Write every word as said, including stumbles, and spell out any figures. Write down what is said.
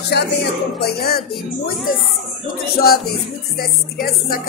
Já vem acompanhando e muitas, muitos jovens, muitas dessas crianças acabam